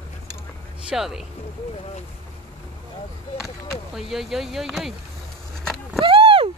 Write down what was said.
Kör vi! Oj, oj, oj, oj, oj. Woohoo!